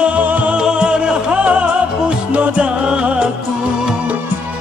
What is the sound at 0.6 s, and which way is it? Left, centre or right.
Music, centre.